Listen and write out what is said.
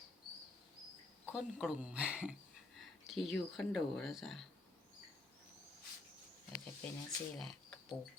คนกรุง ที่อยู่คอนโดแล้วจ้ะ ก็จะเป็นจั่งซี้แหละ กระปุก